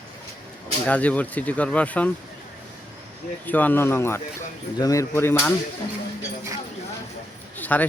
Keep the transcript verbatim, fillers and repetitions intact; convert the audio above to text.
Gazipur city corporation, চুয়ান্ন নং word. জমির পরিমাণ সাড়ে।